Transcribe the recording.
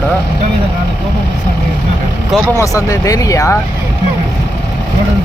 కోపం వస్తుంది దేనికి?